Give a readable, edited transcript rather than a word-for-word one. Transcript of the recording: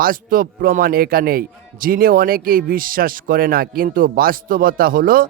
বাস্তব প্রমাণ এখানেই। জিনে অনেকেই বিশ্বাস করে না, কিন্তু বাস্তবতা হলো।